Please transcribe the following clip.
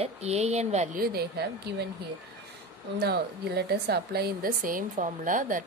An value they have given here. Now let us apply in the same formula, that